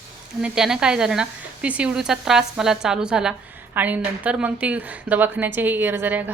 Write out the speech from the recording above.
आणि त्यानं काय झालं ना, PCODचा त्रास मला चालू झाला. आणि नंतर मग ती दवाखान्याच्याही एरजऱ्या.